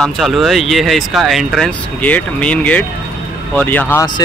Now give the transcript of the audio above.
काम चालू है। ये है इसका entrance gate, main gate, और यहाँ से।